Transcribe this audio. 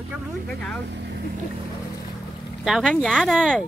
Kéo lưới cả nhà ơi. Chào khán giả đi.